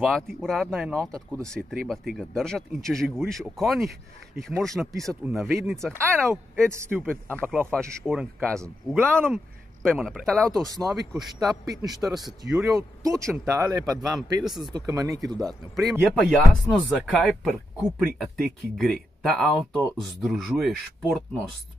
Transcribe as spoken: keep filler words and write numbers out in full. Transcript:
Uradna enota, tako da se je treba tega držati. In če že govoriš o konjih, jih moraš napisati v navednicah. I know, it's stupid, ampak lahko fašeš orang kazen. V glavnem, pojdimo naprej. Tale avto v osnovi košta petinštirideset jurjev, točen tale je pa dvainpetdeset, zato ker ima nekaj dodatne opreme. Je pa jasno, zakaj pri Cupri Ateki gre. Ta avto združuje športnost,